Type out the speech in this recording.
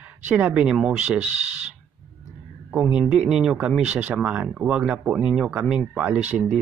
Sinabi ni Moses, "Kung hindi ninyo kami sasamahan, huwag na po ninyo kaming paalisin dito.